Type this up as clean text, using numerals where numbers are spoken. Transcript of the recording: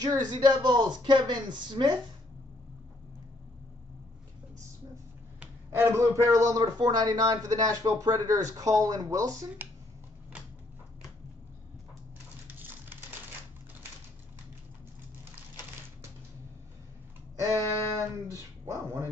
Jersey Devils, Kevin Smith. Kevin Smith. And a blue parallel number to 499 for the Nashville Predators, Colin Wilson. And, wow, one